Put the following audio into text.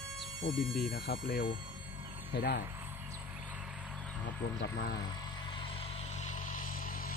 โอ้บินดีนะครับ เร็ว ใช้ได้ นะครับวนกลับมา